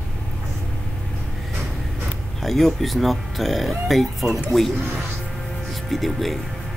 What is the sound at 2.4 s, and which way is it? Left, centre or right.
Speech, centre.